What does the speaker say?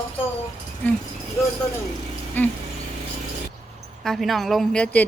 องโต โดนตัวหนึ่ง ไปพี่น้องลงเดี๋ยวเจ